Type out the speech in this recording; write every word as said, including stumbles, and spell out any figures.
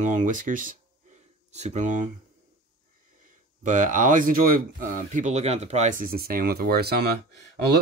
Long whiskers, super long. But I always enjoy uh, people looking at the prices and saying what they're worth. So I'm gonna, I'm gonna look.